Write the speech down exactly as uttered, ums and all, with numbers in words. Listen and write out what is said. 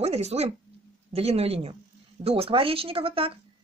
Нарисуем длинную линию. До скворечника вот так.